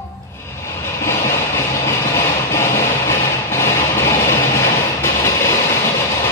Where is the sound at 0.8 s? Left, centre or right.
Left.